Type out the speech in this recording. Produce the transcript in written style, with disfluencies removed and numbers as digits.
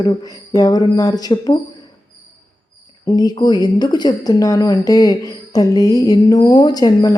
ఎవరున్నారు చెప్పు? నీకు ఎందుకు చెప్తున్నాను అంటే తల్లి, ఎన్నో జన్మల.